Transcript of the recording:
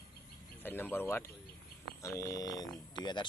4 নম্বর word. আমি 2000।